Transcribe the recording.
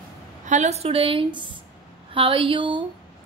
Hello students, how are you?